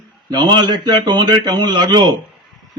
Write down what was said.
যে আমার লেকচার তোমাদের কেমন লাগলো।